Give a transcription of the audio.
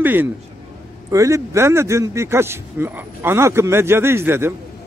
Bey'in öyle ben de dün birkaç ana akım medyada izledim.